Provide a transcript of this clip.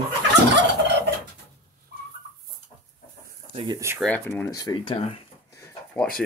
They get to scrapping when it's feed time. Watch this.